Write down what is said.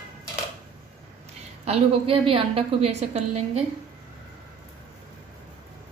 आलू हो गया, अभी अंडा को भी ऐसे कर लेंगे।